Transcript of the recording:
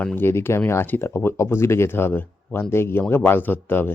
যেদিকে আমি আছি তার অপোজিটে যেতে হবে, ওখান থেকে গিয়ে আমাকে বাস ধরতে হবে।